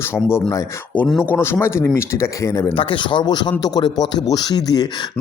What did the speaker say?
সম্ভব নয়, অন্য কোনো সময় তিনি মিষ্টিটা খেয়ে নেবেন। তাকে সর্বশান্ত করে পথে বসিয়ে দিয়ে।